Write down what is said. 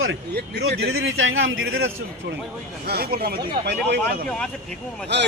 फिर वो धीरे धीरे नीचे आएंगे, हम धीरे धीरे छोड़ेंगे। वही बोल रहा मैं, पहले वही बोला था। वहाँ से फेंकूंगा मैं।